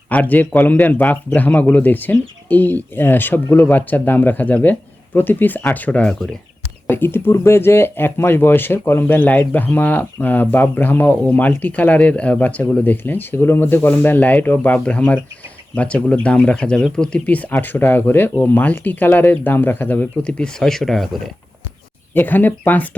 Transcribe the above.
আর যে কলম্বিয়ান বাফ ব্রাহ্মাগুলো দেখছেন, এই সবগুলো বাচ্চার দাম রাখা যাবে প্রতি পিস 800 টাকা করে। ইতিপূর্বে যে 1 মাস বয়সের কলম্বিয়ান লাইট ব্রাহ্মা, বাফ ব্রাহ্মা ও মাল্টি কালারের বাচ্চাগুলো দেখলেন, সেগুলোর মধ্যে কলম্বিয়ান লাইট ও বাফ ব্রাহ্মার বাচ্চাগুলোর দাম রাখা যাবে প্রতি পিস 800 টাকা করে ও মাল্টি কালারের দাম রাখা যাবে প্রতি পিস 600 টাকা করে। এখানে 5টা।